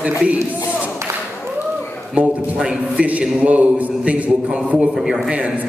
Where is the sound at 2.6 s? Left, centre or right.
Centre.